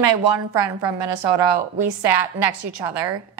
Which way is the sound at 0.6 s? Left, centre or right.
Right.